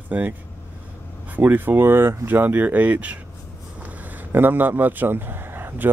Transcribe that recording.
I think. 44 John Deere H. And I'm not much on John.